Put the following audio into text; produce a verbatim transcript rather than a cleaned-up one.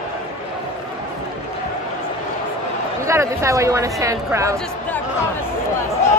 You gotta decide what you want to chant, crowd. Just that promise.